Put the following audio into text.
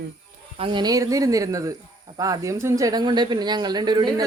അങ്ങനെ ഇരുന്നിരുന്നത്. അപ്പൊ ആദ്യം സുഞ്ചേട്ടൻ കൊണ്ടുപോയി, പിന്നെ ഞങ്ങൾ രണ്ടുപേരും കൂടി.